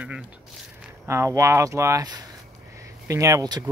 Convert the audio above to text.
Wildlife, being able to